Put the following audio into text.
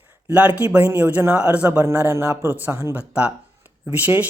लाडकी बहीण योजना अर्ज भरणाऱ्यांना प्रोत्साहन भत्ता. विशेष.